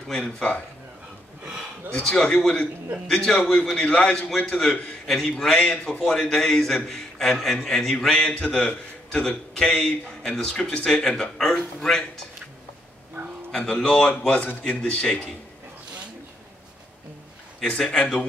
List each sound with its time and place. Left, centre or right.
0.1 s a man's voice: centre
1.9 s a man's voice: centre
3.8 s a man's voice: centre
5.0 s a man's voice: centre
9.2 s a man's voice: centre
13.5 s a man's voice: centre
17.6 s a man's voice: centre